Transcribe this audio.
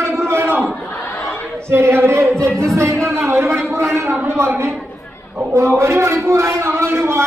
മണിക്കൂർ വേണോ? ശരി, അവര് ജഡ്ജസ് ചെയ്യുന്നതാണ്. ഒരു മണിക്കൂറാണ് നമ്മൾ പറഞ്ഞത്. ഒരു മണിക്കൂറായി നമ്മളൊരു.